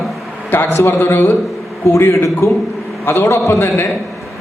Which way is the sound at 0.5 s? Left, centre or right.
Left.